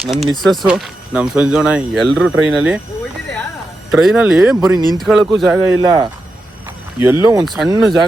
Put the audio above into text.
ನನ್ನ ಮಿಸ್ಸಸ್ಸು, ನಮ್ಮ ಸಂಜೋಣ ಎಲ್ಲರೂ ಟ್ರೈನಲ್ಲಿ ಬರೀ ನಿಂತ್ಕೊಳ್ಳೋಕ್ಕೂ ಜಾಗ ಇಲ್ಲ. ಎಲ್ಲೋ ಒಂದು ಸಣ್ಣ ಜಾಗ.